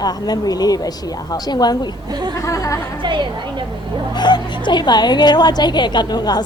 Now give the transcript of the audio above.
memory လေးတွေပဲရှိရဟုတ်ရှင်ကွမ်းကွီ ကြိုက်ရဲ့လားအဲ့နာမည်လေး။ ကြိုက်ပါရဲ့ငယ်တော့ကြိုက်ခဲ့ကာတွန်းကား။